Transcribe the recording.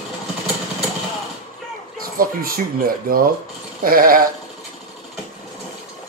Fuck you shooting at, dog?